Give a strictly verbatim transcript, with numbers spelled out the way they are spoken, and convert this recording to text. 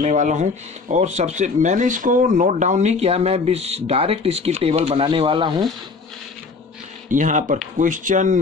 वाला हूं। और सबसे मैंने इसको नोट डाउन नहीं किया, मैं डायरेक्ट इसकी टेबल बनाने वाला हूं। यहाँ पर क्वेश्चन।